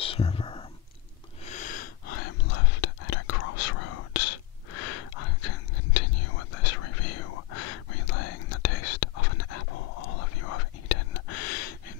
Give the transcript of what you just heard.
Server. I am left at a crossroads. I can continue with this review, relaying the taste of an apple all of you have eaten in.